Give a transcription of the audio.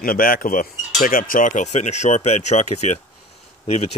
In the back of a pickup truck, it'll fit in a short bed truck if you leave it.